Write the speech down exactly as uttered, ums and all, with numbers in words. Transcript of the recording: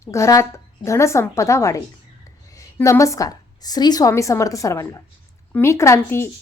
घरात धनसंपदा वाढेल. नमस्कार, श्री स्वामी समर्थ सर्वांना. मी क्रांती.